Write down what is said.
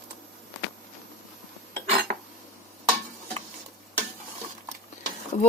В